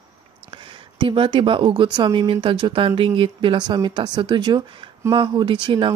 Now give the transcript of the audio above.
Tiba-tiba ugut suami minta jutaan ringgit, bila suami tak setuju, mahu dicina.